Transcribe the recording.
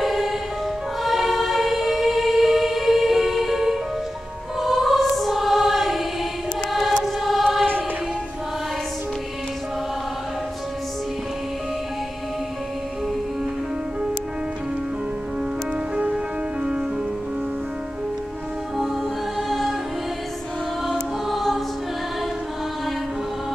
Oh, sighing and dying, my sweetheart to see. Oh, where is the boatman my